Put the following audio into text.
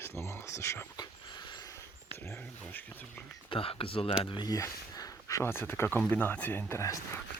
Зламалася шапка. Три грибочки це вже. Так, золедве є. Що це така комбінація, інтересна?